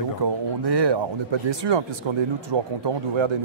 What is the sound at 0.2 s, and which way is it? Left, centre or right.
Speech, right.